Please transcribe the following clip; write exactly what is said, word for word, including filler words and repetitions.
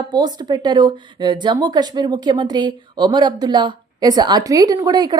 Post పెట్టారు జమ్మూ కాశ్మీర్ ముఖ్యమంత్రి Omar Abdullah. Yes, ఆ ట్వీట్ను కూడా ఇక్కడ.